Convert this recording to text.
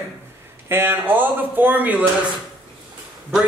And all the formulas bring